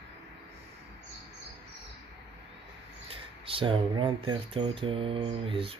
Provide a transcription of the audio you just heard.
So Grand Theft Auto is